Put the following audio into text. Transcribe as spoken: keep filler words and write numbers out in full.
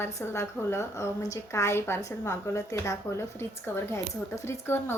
Parcel दाखवलं, म्हणजे काय पार्सल मागवलं ते दाखवलं. फ्रीज कवर घ्यायचं होतं, फ्रीज कवर.